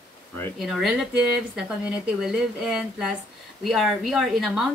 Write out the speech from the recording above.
Right. You know, relatives, the community we live in. Plus, we are in a mountain.